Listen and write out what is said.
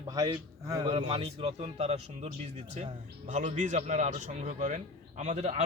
ভাই মানিক রতন তারা সুন্দর বীজ দিচ্ছে, ভালো বীজ আপনারা আরো সংগ্রহ করেন। আমাদের।